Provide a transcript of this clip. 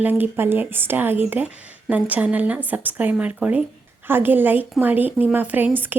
ಮೂಲಂಗಿ ಪಲ್ಯ ಇಷ್ಟ ಆಗಿದ್ದರೆ ನನ್ನ ಚಾನಲ್ನ ಸಬ್ಸ್ಕ್ರೈಬ್ ಮಾಡ್ಕೊಳ್ಳಿ, ಹಾಗೆ ಲೈಕ್ ಮಾಡಿ, ನಿಮ್ಮ ಫ್ರೆಂಡ್ಸ್ಗೆ.